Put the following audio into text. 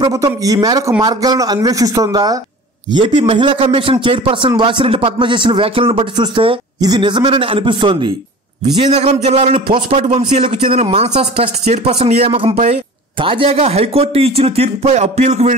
ప్రభుత్వం ఈ మేరకు మార్గాలను అన్వేషిస్తోందా? ఏపీ మహిళా కమిషన్ చైర్పర్సన్ వాసిరెడ్డి పద్మ చేసిన వ్యాఖ్యలను బట్టి చూస్తే ఇది నిజమేనని అనిపిస్తోంది. విజయనగరం జిల్లాలోని పూసపాటి వంశీయులకు చెందిన మానసాస్ ట్రస్ట్ చైర్పర్సన్ నియామకంపై తాజాగా హైకోర్టు ఇచ్చిన తీర్పుపై అప్పీలుకు.